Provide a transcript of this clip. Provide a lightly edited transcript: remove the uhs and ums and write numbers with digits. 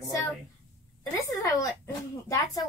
So this is that's a